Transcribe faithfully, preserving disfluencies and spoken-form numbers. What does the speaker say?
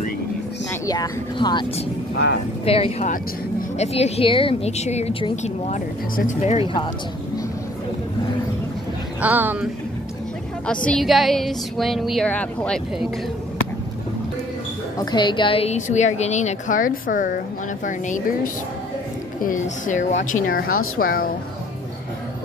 Not, yeah, hot. Hot. Very hot. If you're here, make sure you're drinking water because it's very hot. Um, I'll see you guys when we are at Polite Pig. Okay, guys, we are getting a card for one of our neighbors because they're watching our house while